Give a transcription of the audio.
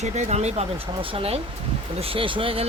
সেটাই দামেই পাবেন, সমস্যা নাই। কিন্তু শেষ হয়ে গেলে।